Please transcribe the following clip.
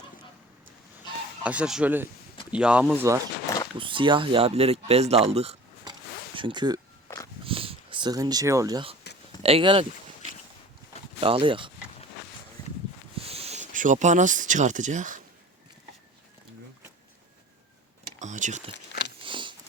Arkadaşlar şöyle yağımız var. Bu siyah yağ bilerek bezle aldık. Çünkü sıkıncı şey olacak. Gel hadi. Yağlı yağ. Şu kapağı nasıl çıkartacak? Aha çıktı.